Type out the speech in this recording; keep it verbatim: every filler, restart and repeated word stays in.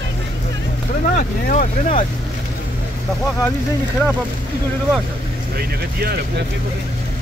فرە نهاتی، هەیە فرە نهاتی. بەخوا خاوی زەینی خراپە، دوو باشە. بینەکە دیارە بۆ.